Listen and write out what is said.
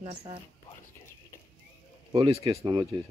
Sir. Police case నమోదు చేశారు.